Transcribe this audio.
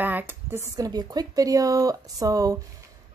Back. This is going to be a quick video. So